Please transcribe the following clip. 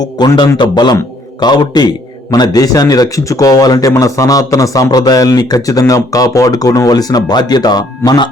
కొండంత బలం. కాబట్టి మన దేశాన్ని రక్షించుకోవాలంటే మన సనాతన సాంప్రదాయాల్ని ఖచ్చితంగా కాపాడుకోవలసిన బాధ్యత మన